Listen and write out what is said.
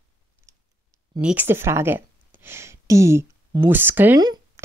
Nächste Frage. Die Muskeln.